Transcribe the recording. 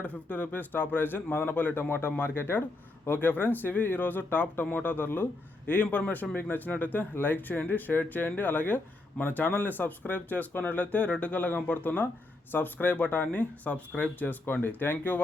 ₹50 top price in Madanapalle tomato market. Okay friends, ఇవి ఈరోజు top tomato ధరలు. ఈ ఇన్ఫర్మేషన్ మీకు నచ్చినట్టయితే లైక్ చేయండి, షేర్ చేయండి. అలాగే మన ఛానల్ని సబ్స్క్రైబ్ చేసుకున్నట్లయితే రెడ్ కలర్ కనపడుతున్న సబ్స్క్రైబ్ బటాన్ని సబ్స్క్రైబ్ చేసుకోండి. Thank you.